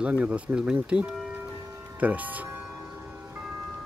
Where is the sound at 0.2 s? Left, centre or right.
Centre.